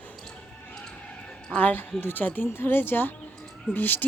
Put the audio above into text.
আর 2-4 দিন ধরে যা বৃষ্টি।